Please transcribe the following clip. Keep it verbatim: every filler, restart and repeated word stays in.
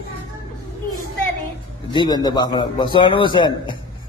দিবেন তো বাপরা বসেন বসেন।